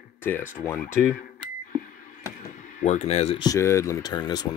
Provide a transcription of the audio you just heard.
Test 1, 2. Working as it should. Let me turn this one